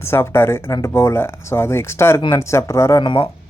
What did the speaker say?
சாப்பிட்டாரு 2 பவுலை. ஸோ அது எக்ஸ்ட்ரா இருக்குன்னு நினச்சி சாப்பிட்றாரோ என்னமோ.